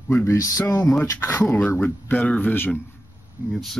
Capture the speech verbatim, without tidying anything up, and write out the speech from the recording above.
Would be so much cooler with better vision. You can see.